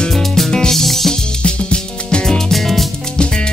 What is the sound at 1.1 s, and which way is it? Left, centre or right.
Music, left.